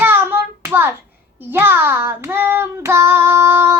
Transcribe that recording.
Yağmur var yanımda.